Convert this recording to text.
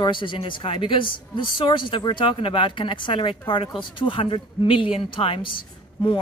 Sources in the sky, because the sources that we're talking about can accelerate particles 200 million times more.